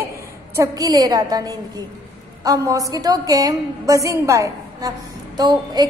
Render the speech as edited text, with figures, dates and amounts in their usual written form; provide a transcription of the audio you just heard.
झपकी ले रहा था नींद की। A mosquito came buzzing by, तो एक।